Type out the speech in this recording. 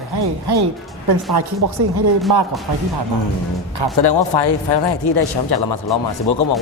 ให้เป็นสไตล์คิกบ็อกซิ่งให้ได้มากกว่าไฟต์ที่ผ่านมาครับ แสดงว่าไฟต์แรกที่ได้แชมป์จากรามาซานอฟมาเสี่ยโบ๊ทก็มอง